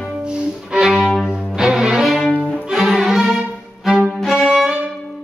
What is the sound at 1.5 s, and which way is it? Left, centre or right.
Cello, centre.